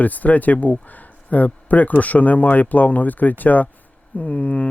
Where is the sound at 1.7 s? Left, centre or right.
Left.